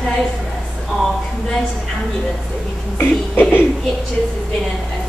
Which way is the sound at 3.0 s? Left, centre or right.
Left.